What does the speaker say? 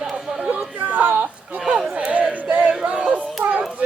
Luka, będę rozpał.